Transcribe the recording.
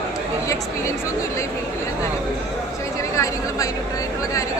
വലിയ എക്സ്പീരിയൻസ് ഒന്നും ഇല്ല ഈ ഫീൽഡിൽ. എന്നാലും ചെറിയ ചെറിയ കാര്യങ്ങൾ, മൈന്യൂട്ടായിട്ടുള്ള കാര്യങ്ങൾ.